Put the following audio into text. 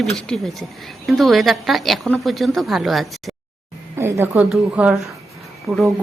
বৃষ্টি হয়েছে, কিন্তু ওয়েদারটা এখনো পর্যন্ত ভালো আছে। এই দেখো দু ঘর পুরো।